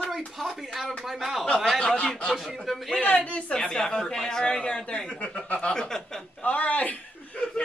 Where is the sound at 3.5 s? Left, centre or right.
Centre.